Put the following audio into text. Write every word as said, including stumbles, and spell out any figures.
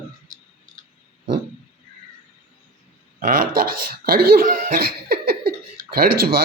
ஆத்தா கடிக்க கடிச்சு பா.